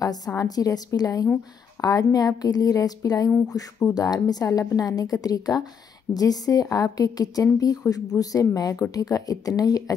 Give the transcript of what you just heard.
आसान सी रेसिपी लाई हूँ। आज मैं आपके लिए रेसिपी लाई हूँ खुशबूदार मसाला बनाने का तरीका, जिससे आपके किचन भी खुशबू से महक उठेगा। इतना ही।